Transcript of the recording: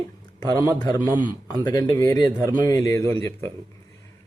పరమధర్మం, అంతకంటే వేరే ధర్మమే లేదు అని చెప్తారు.